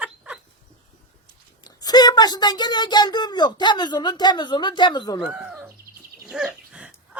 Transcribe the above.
Suyun başından geriye geldiğim yok. Temiz olun, temiz olun, temiz olun.